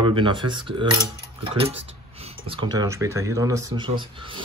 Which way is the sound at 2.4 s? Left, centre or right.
Centre.